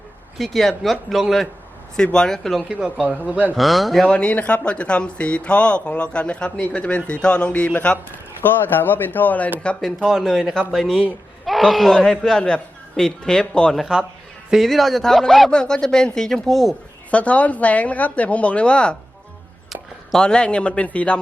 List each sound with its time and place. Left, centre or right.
0.3 s speech: centre
2.1 s speech: centre
2.7 s speech: right
3.5 s speech: centre
4.0 s speech: left
8.4 s speech: left
10.7 s speech: centre
11.9 s speech: centre
14.5 s speech: centre
17.1 s speech: left
20.1 s speech: centre